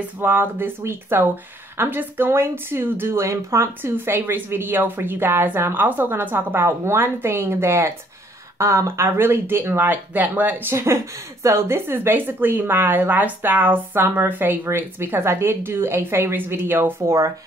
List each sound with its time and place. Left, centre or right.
0.2 s speech: right
3.3 s speech: right